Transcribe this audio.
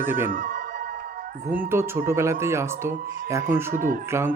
দেবেন। ঘুম তো ছোটোবেলাতেই আসতো, এখন শুধু ক্লান্ত।